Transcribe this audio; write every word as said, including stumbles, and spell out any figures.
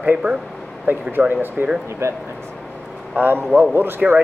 Paper. Thank you for joining us, Peter. You bet. Thanks. Um, well, we'll just get right